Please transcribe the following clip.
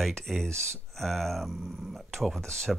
Date is 12th of the 7th.